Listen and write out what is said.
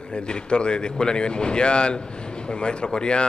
El director de escuela a nivel mundial, con el maestro coreano.